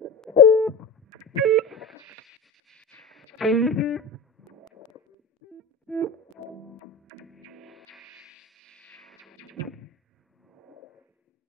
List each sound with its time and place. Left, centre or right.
0.2 s hoot: centre
1.4 s guitar: centre
3.0 s music: centre
5.9 s music: left
7.2 s music: centre
8.6 s music: centre
9.0 s music: centre